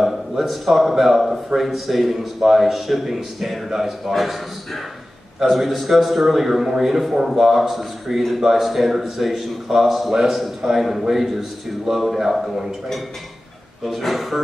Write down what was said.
Let's talk about the freight savings by shipping standardized boxes. As we discussed earlier, more uniform boxes created by standardization cost less in time and wages to load outgoing trailers. Those are the first.